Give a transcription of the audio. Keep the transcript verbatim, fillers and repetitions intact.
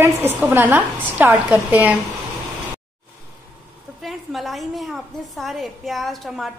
Friends, इसको बनाना start करते हैं। तो फ्रेंड्स, मलाई में हम अपने सारे प्याज, टमाटर।